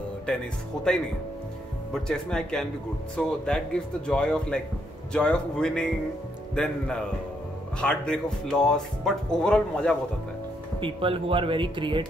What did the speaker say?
Tennis होता ही नहीं है, but chess में I can be good. So that gives the joy of winning, then heartbreak of loss, but overall मजा बहुत आता है। People who are very creative.